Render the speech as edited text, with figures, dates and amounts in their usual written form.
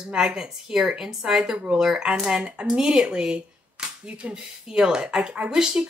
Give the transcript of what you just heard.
Magnets here inside the ruler, and then immediately you can feel it. I wish you